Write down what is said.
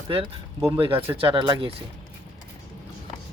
বোম্বে গাছের চারা লাগিয়েছি।